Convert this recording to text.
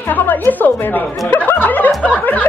还好嘛，以瘦为例。